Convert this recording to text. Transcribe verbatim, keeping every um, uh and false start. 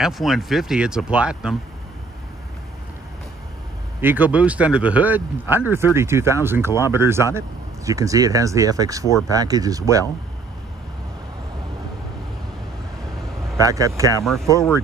F one fifty, it's a Platinum. EcoBoost under the hood, under thirty-two thousand kilometers on it. As you can see, it has the F X four package as well. Backup camera, forward.